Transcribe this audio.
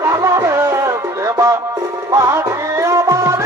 কালারে সেবা বাকি আমার।